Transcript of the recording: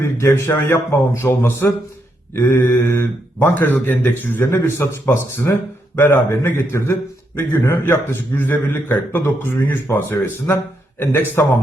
Bir gevşeme yapmamış olması bankacılık endeksi üzerine bir satış baskısını beraberine getirdi ve günü yaklaşık %1'lik kayıpla 9100 puan seviyesinden endeks tamamladı.